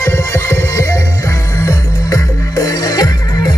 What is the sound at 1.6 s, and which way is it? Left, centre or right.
Music, left.